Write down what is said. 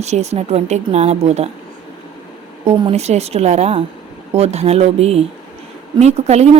చేసినటువంటి జ్ఞానబోధ. ఓ మునిశ్రేష్ఠులారా, ఓ ధనలోభి, మీకు కలిగిన